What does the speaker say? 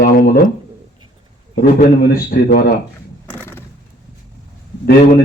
గ్రామములో Reuben ministry ద్వారా దేవుని.